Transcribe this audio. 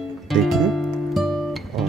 देखें। और।